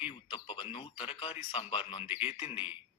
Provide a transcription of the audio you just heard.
ಉತ್ತಪ್ಪವನ್ನು ತರಕಾರಿ ಸಾಂಬಾರ್ನೊಂದಿಗೆ ತಿನ್ನಿ.